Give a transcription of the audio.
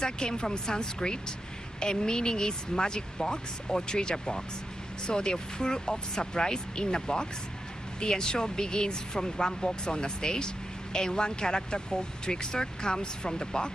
That came from Sanskrit and meaning is magic box or treasure box. So they're full of surprise in the box. The show begins from one box on the stage, and one character called Trickster comes from the box.